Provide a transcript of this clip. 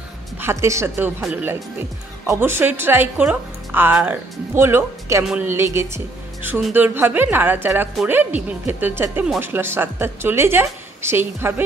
ভাতের সাথেও ভালো লাগবে। অবশ্যই ট্রাই করো আর বলো কেমন লেগেছে। সুন্দরভাবে নাড়াচাড়া করে ডিমের ভেতর যাতে মশলার স্বাদটা চলে যায় সেইভাবে।